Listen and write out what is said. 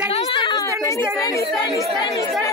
Tenis, tenis, tenis, tenis, tenis, tenis.